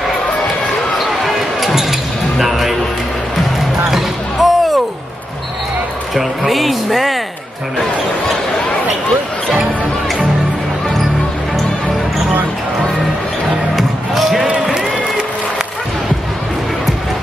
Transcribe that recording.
9. Oh! John Collins. Mean man. Timeout.